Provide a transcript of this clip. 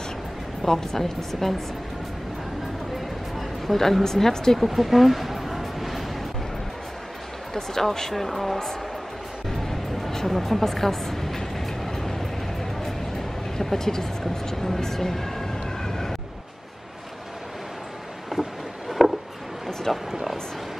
Ich brauche das eigentlich nicht so ganz. Ich wollte eigentlich ein bisschen Herbstdeko gucken. Das sieht auch schön aus. Ich schau mal, Pampasgras. Ich glaube, bei Titi ist das ganz schick ein bisschen. Das sieht auch cool aus.